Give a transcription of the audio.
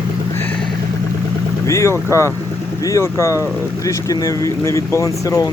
Вілка трішки не відбалансирована.